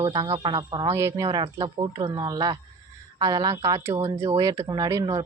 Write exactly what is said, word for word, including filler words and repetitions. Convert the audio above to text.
தாங்க பண்ண போகிறோம். ஏற்கனவே ஒரு இடத்துல போட்டிருந்தோம்ல, அதெல்லாம் காய்ச்சி ஓஞ்சி ஓயறதுக்கு முன்னாடி இன்னொரு.